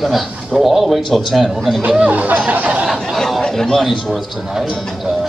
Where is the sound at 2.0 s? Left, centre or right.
Right.